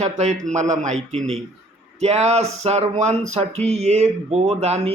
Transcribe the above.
आहेत मला माहिती नाही. त्या सर्वांसाठी एक बोध आणि.